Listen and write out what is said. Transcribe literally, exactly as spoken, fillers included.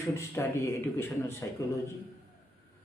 Should study educational psychology.